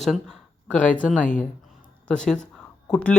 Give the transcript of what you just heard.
करायचं नाही आहे. तसेच कुठले.